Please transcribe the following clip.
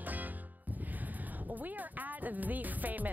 We are at the famous